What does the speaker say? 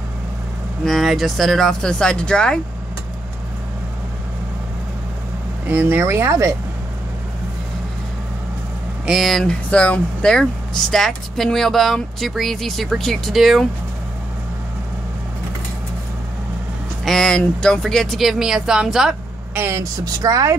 And then I just set it off to the side to dry. And there we have it. And so there, stacked pinwheel bow, super easy, super cute to do. And don't forget to give me a thumbs up and subscribe.